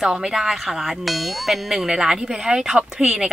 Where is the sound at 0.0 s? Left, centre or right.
Centre.